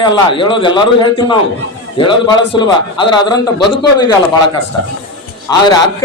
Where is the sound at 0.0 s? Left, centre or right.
Left.